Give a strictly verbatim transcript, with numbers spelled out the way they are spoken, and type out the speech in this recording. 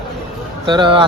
तर.